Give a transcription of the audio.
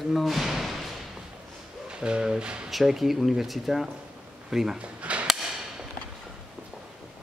Ciechi Università prima.